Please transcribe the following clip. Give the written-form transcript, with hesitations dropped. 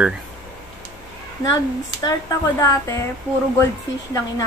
Nag-start ako dati, puro goldfish lang.